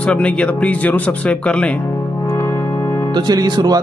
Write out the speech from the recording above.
Subscribe नहीं किया तो प्लीज़ जरूर सब्सक्राइब कर लें। तो चलिए शुरुआत।